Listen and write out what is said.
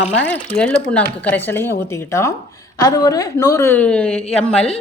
நம்ம எள்ளு புண்ணாக்கு கரைசலையும் ஊற்றிக்கிட்டோம். அது ஒரு 100 ml.